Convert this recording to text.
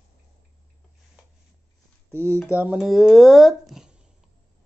3 menit.